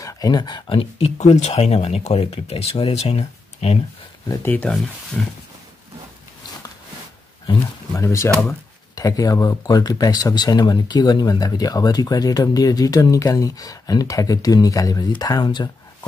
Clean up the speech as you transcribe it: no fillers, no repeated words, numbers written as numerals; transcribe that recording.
होइन। अनि इक्वल छैन भने करेक्टली प्राइस गरेको छैन, होइन। ल त्यही त हो नि, होइन। भनेपछि अब ठ्याक्कै अब करेक्टली प्राइस छ कि छैन भने के गर्ने भन्दाखेरि अब required rate of return निकाल्ने, होइन। ठ्याक्कै त्यो निकालेपछि थाहा हुन्छ।